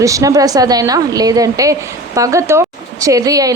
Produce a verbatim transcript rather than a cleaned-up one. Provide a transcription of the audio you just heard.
కృష్ణప్రసాద్ అయినా లేదంటే పగతో చెర్రీ అయినా.